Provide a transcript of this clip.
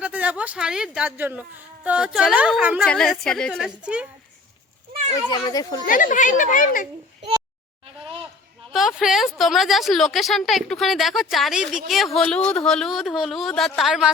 যাবো শাড়ির যার জন্য। তো চলো, আমরা চলো, চলো, চলে এসেছি। ওই যে আমাদের ফুল। না, না, ভাই না, ভাই না। তো ফ্রেন্ডস, তোমরা জাস্ট লোকেশনটা একটুখানি দেখো, চারিদিকে হলুদ হলুদ হলুদ, আর তার।